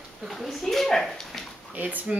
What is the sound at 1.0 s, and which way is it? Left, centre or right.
Bathtub, centre.